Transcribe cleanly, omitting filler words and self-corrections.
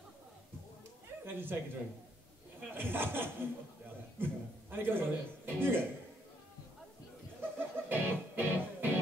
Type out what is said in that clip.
Then you take a drink. Yeah. And it goes like this. You go.